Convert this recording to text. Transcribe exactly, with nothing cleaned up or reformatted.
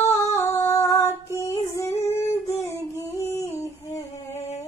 की जिंदगी है।